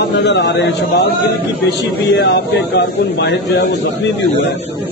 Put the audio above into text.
नजर आ रहे हैं, शहबाज गिल की पेशी भी है, आपके कारकुन बाहर जो है वो जख्मी भी हुआ है।